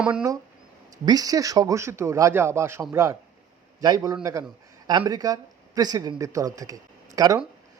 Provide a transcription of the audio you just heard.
সামান্য বিশ্বের স্বঘোষিত রাজা বা সম্রাট যাই বলুন না কেন, আমেরিকার প্রেসিডেন্টের তরফ থেকে। কারণ